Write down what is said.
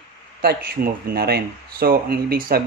Touch move na rin. So, ang ibig sabihin